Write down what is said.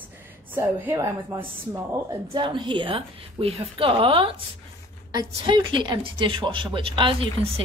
So here I am with my Smoll, and down here we have got a totally empty dishwasher, which, as you can see,